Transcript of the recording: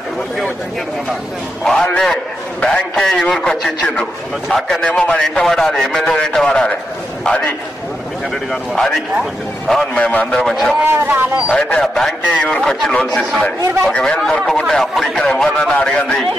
వాళ్ళే బ్యాంకే ఈ ఊరికి వచ్చి ఇచ్చిండ్రు. అక్కడనేమో మన ఇంట పడాలి, ఎమ్మెల్యే ఇంట పడాలి. అది అది అవును, మేము అందరం వచ్చాం. అయితే ఆ బ్యాంకే ఈ ఊరికి వచ్చి లోన్స్ ఇస్తున్నది. ఒకవేళ దొరకకుంటే అప్పుడు ఇక్కడ ఎవరినన్నా అడగండి.